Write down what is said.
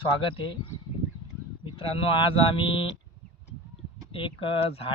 स्वागत आहे. मित्रांनो, आज आम्ही एक झाड.